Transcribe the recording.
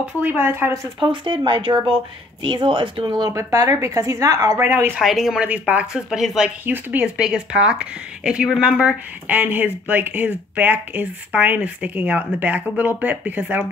Hopefully by the time this is posted, my gerbil Deezil is doing a little bit better because he's not out right now. He's hiding in one of these boxes, but his, like, he used to be as big as Pac, if you remember, and his, like, his back, his spine is sticking out in the back a little bit because I don't